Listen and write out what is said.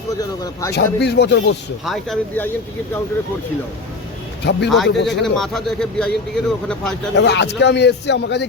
26 বছর বসছো। ফার্স্ট আমি BIN ticket কাউন্টারে করছিলাম। 26 বছর বসছো তো? যেখানে মাথা দেখে বিআইএন টিকিট, ওখানে ফার্স্ট আমি। এবার আজকে আমি এসেছি, আমার কাছে।